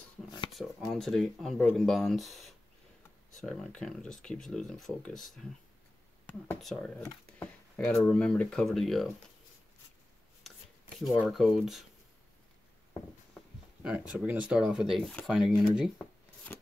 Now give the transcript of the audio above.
Alright, so on to the Unbroken Bonds. Sorry, my camera just keeps losing focus. Right, sorry, I gotta remember to cover the QR codes. Alright, so we're gonna start off with a Fighting Energy.